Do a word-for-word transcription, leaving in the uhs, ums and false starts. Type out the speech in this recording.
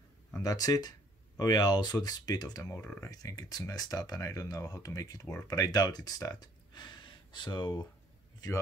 And that's it. Oh yeah, also the speed of the motor. I think it's messed up and I don't know how to make it work, but I doubt it's that. So if you have